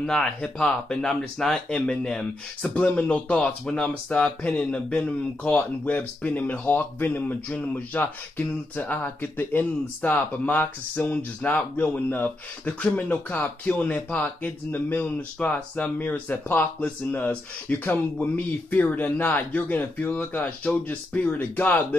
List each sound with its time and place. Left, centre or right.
0.0 s speech: centre
2.7 s speech: left
17.6 s speech: left